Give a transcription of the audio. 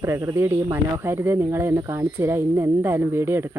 പ്രകൃതിയുടെ ഈ മനോഹാരിത നിങ്ങളെ ഒന്ന് കാണിച്ചു തരാം. ഇന്ന് എന്തായാലും വീഡിയോ എടുക്കണം.